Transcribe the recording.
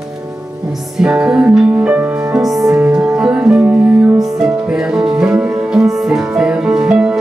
On s'est connu, on s'est reconnu, on s'est perdu de vue, on s'est perdu de vue.